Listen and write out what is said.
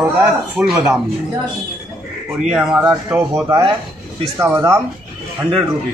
होता है फुल बादाम में, और ये हमारा टॉप होता है पिस्ता बादाम 100 रुपीज़।